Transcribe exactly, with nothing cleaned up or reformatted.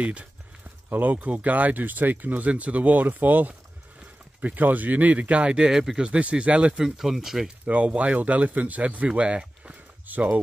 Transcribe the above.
A local guide who's taken us into the waterfall, because you need a guide here because this is elephant country. There are wild elephants everywhere. So.